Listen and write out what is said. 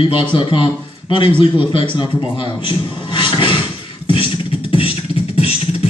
Beatbox.com. My name's Lethal Effects and I'm from Ohio.